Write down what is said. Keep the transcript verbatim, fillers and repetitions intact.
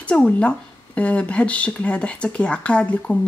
حتى ولا بهذا الشكل هذا، حتى كيعقد لكم.